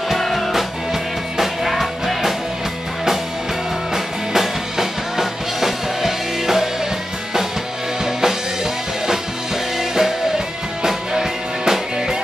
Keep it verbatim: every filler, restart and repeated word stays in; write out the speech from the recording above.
(no speech)